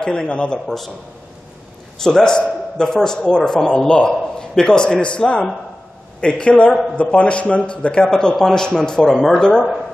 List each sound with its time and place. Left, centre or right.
0.0 s speech: centre
0.7 s a man's voice: centre
2.0 s a man's voice: centre
9.4 s a man's voice: centre